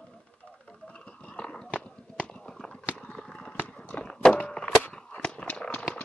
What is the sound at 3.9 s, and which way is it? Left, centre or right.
Walk, centre.